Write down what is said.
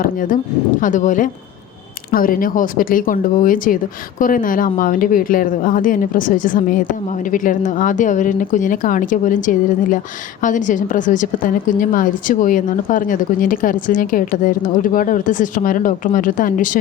പറഞ്ഞതും അതുപോലെ അവരെന്നെ ഹോസ്പിറ്റലിൽ കൊണ്ടുപോവുകയും ചെയ്തു. കുറേ നേരം അമ്മാവൻ്റെ വീട്ടിലായിരുന്നു. ആദ്യം എന്നെ പ്രസവിച്ച സമയത്ത് അമ്മാവൻ്റെ വീട്ടിലായിരുന്നു. ആദ്യം അവരെന്നെ കുഞ്ഞിനെ കാണിക്കുക പോലും ചെയ്തിരുന്നില്ല. അതിനുശേഷം പ്രസവിച്ചപ്പോൾ തന്നെ കുഞ്ഞ് മരിച്ചു പോയി എന്നാണ് പറഞ്ഞത്. കുഞ്ഞിൻ്റെ കരച്ചിൽ ഞാൻ കേട്ടതായിരുന്നു. ഒരുപാട് അവിടുത്തെ സിസ്റ്റർമാരും ഡോക്ടർമാരും അടുത്ത് അന്വേഷിച്ചു.